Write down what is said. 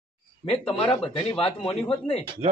મેં તમારા બધાની વાત માની હોત ને.